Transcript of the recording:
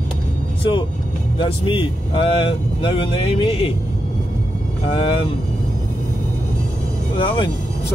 So that's me now on the M80. That one.